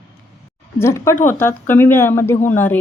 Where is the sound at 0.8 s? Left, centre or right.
Centre.